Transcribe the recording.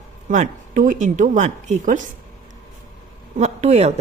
1. 2 into 1 equals 2 అవుతుంది.